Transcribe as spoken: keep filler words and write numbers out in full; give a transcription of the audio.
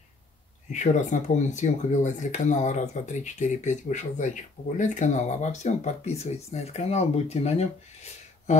Еще раз напомню, съемка велась для канала раз, два, три, четыре, пять. Вышел зайчик погулять. Канал обо всем. Подписывайтесь на этот канал, будьте на нем.